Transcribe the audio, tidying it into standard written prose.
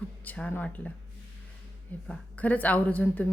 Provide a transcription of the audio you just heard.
खूप छान वाटलं. हे पहा, खरंच आवर्जून तुम्ही.